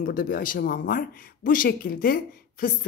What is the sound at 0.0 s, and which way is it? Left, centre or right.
Speech, left.